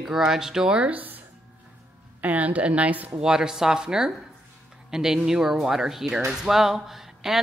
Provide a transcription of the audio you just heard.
Garage doors and a nice water softener and a newer water heater as well. And